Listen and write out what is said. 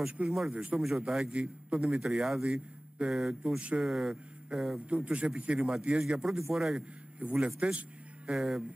Βασικούς μάρτυρες, τον Μητσοτάκη, τον Δημητριάδη, τους επιχειρηματίες. Για πρώτη φορά οι βουλευτές.